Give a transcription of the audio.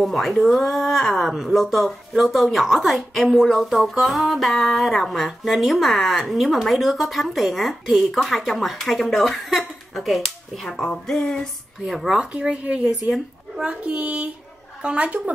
Mỗi đứa lô tô nhỏ thôi. Em mua lô tô có 3 đồng mà. Nên nếu mà mấy đứa có thắng tiền á thì có 200 mà, 200 đô. Okay, we have all this. We have Rocky right here. You guys see him? Rocky. Con nói chúc mừng.